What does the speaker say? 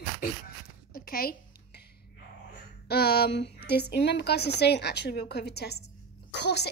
Okay. This, remember guys, this ain't actually a real COVID test. Of course it